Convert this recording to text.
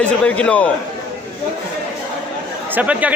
40 रुपये किलो. सफेद.